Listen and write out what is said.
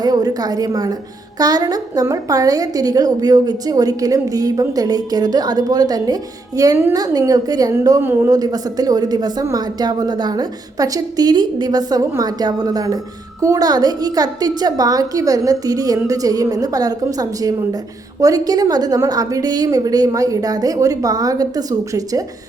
ഒരു കാര്യമാണ്. കാരണം നമ്മൾ പഴയ തിരികൾ ഉപയോഗിച്ച് ഒരിക്കലും ദീപം തെളിയിക്കരുത്. അതുപോലെ തന്നെ എണ്ണ നിങ്ങൾക്ക് രണ്ടോ മൂന്നോ ദിവസത്തിൽ ഒരു ദിവസം മാറ്റാവുന്നതാണ്. പക്ഷെ തിരി ദിവസവും മാറ്റാവുന്നതാണ്. കൂടാതെ ഈ കത്തിച്ച ബാക്കി വരുന്ന തിരി എന്തു ചെയ്യുമെന്ന് പലർക്കും സംശയമുണ്ട്. ഒരിക്കലും അത് നമ്മൾ അവിടെയും ഇവിടെയുമായി ഇടാതെ ഒരു ഭാഗത്ത് സൂക്ഷിച്ച്